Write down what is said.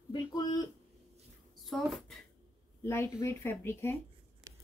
बिल्कुल soft light weight fabric है।